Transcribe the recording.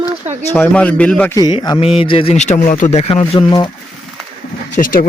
6 মাস বিল বাকি। আমি যে জিনিসটা মূলত দেখানোর জন্য চেষ্টা।